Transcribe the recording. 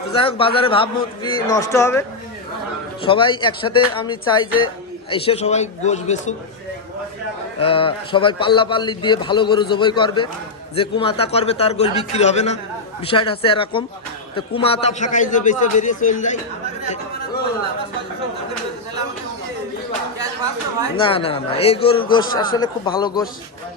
তো যাই হোক, বাজারে ভাবমূর্তি নষ্ট হবে। সবাই একসাথে আমি চাই যে এসে সবাই গোশ বেচুক, সবাই পাল্লা পাল্লি দিয়ে ভালো গরু জবাই করবে। যে কুমাতা করবে তার গোশ বিক্রি হবে না, বিষয়টা হচ্ছে এরকম। তো কুমাতা ফাঁকাই যে বেঁচে বেরিয়ে চলে যায়। না না না, এই গরুর গোশ আসলে খুব ভালো গোশ।